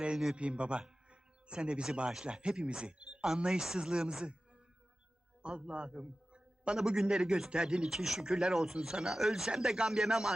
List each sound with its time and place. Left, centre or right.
0.3 s a man's voice: right
5.4 s a man's voice: right
6.7 s speech: centre